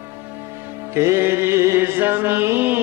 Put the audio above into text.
तेरी ज़मीन।